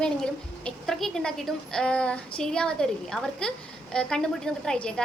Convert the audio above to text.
വേണമെങ്കിലും എത്ര കേക്ക് ഉണ്ടാക്കിയിട്ടും ശരിയാവാത്തവരില്ലേ, അവർക്ക് കണ്ണും പൂട്ടി നമുക്ക് ട്രൈ ചെയ്യാം.